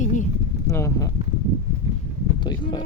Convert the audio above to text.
Ага. Той.